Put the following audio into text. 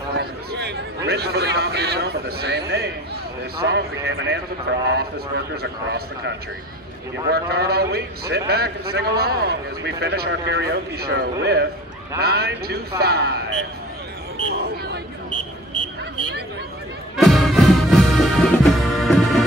Written for the comedy film of the same name, this song became an anthem for office workers across the country. You've worked hard all week, sit back and sing along as we finish our karaoke show with 9 to 5.